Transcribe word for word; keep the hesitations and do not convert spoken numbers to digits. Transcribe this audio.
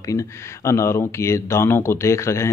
इन अनारों के दानों को देख रहे हैं।